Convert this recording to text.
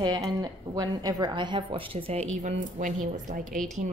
Hair, and whenever I have washed his hair, even when he was like 18